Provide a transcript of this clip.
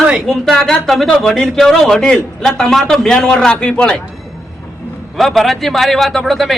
ઘૂમતા આગા, તમે તો વડીલ કેવરો વડીલ, એટલે તમારે તો મેન વર રાખવી પડે. હવે ભરતજી, મારી વાત સાંભળો તમે.